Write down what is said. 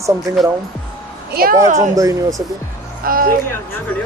Something around? Yeah. Apart from the university?